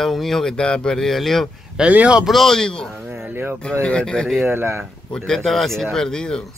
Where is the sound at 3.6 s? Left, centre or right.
Centre.